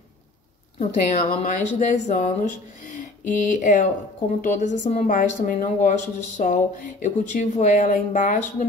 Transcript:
Eu tenho ela há mais de 10 anos e, como todas as samambaias, também não gosto de sol. Eu cultivo ela embaixo da